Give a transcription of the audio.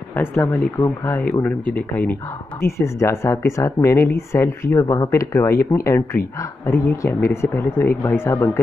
अस्सलाम वालेकुम, हाय। उन्होंने मुझे देखा ही नहीं। से सज्जाद साहब के साथ मैंने ली सेल्फी और वहाँ पर करवाई अपनी एंट्री। अरे ये क्या, मेरे से पहले तो एक भाई साहब अंकल।